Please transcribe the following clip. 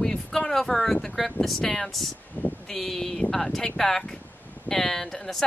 We've gone over the grip, the stance, the takeback, and in the